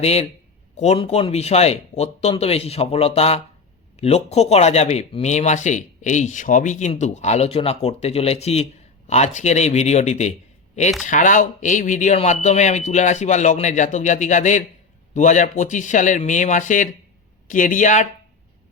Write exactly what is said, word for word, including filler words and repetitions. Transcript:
দের কোন কোন বিষয়ে অত্যন্ত বেশি সফলতা লক্ষ্য করা যাবে মে মাসে, এই সবই কিন্তু আলোচনা করতে চলেছি আজকের এই ভিডিওটিতে। এছাড়াও এই ভিডিওর মাধ্যমে আমি তুলা রাশি বা লগ্নের জাতক জাতিকাদের দু হাজার পঁচিশ সালের মে মাসের কেরিয়ার।